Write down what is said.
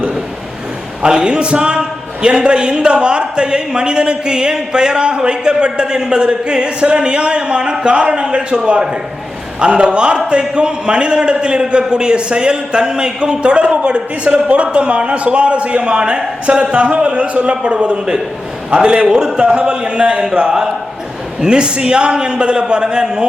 அல் இன்சான் என்ற இந்த வார்த்தையை மனிதனுக்கு ஏன் பெயராக வைக்கப்பட்டது என்பதற்கு சில நியாயமான காரணங்கள் சொல்வார்கள். அந்த வார்த்தைக்கும் மனிதனிடத்தில் இருக்கக்கூடிய செயல் தன்மைக்கும் தொடர்பு படுத்தி சில பொருத்தமான சுவாரஸ்யமான சில தகவல்கள் சொல்லப்படுவதுண்டு. அதிலே ஒரு தகவல் என்ன என்றால், நிசியான் என்பதில் பாருங்க,